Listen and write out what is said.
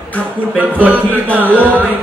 ขอบคุณ เป็นคนที่มองโลกใน